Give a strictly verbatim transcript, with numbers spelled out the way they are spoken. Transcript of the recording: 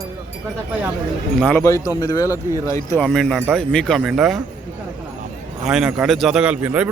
నలభై తొమ్మిది వేలకి ఈ రైతు అమ్మిండంట. మీకు అమ్మిండా? ఆయన కాడే జత కలిపిండ్రా ఇప్పుడు?